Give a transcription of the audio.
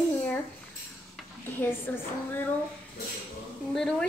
Here, his little.